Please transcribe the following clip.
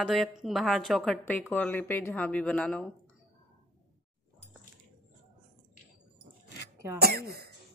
दो या बाहर चौखट पे, कॉले पे, जहाँ भी बनाना हो। क्या है?